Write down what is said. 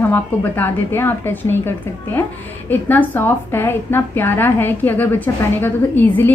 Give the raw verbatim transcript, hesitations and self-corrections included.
हम आपको बता देते हैं, आप टच नहीं कर सकते हैं। इतना सॉफ्ट है, इतना प्यारा है कि अगर बच्चा पहनेगा तो, तो ईजिली।